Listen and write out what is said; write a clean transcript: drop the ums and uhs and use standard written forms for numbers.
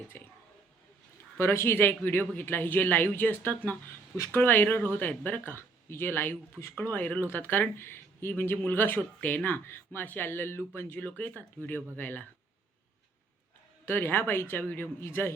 आहे. परशी हिचा एक व्हिडिओ बघितला. ही जे लाईव्ह जे असतात ना, पुष्कळ व्हायरल होत आहेत बरं का. ही जे लाईव्ह पुष्कळ व्हायरल होतात, कारण ही म्हणजे मुलगा शोधते ना, मग अशी अल्लल्लू पंजी लोक येतात व्हिडिओ बघायला. तर ह्या बाईच्या व्हिडिओ हिचा.